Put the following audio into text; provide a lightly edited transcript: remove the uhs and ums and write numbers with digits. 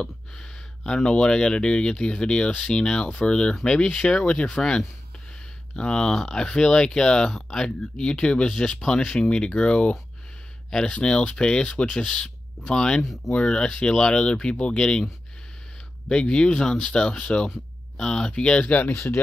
I don't know what I got to do to get these videos seen out further. Maybe share it with your friend. I feel like YouTube is just punishing me to grow at a snail's pace, which is fine, where I see a lot of other people getting big views on stuff. So if you guys got any suggestions,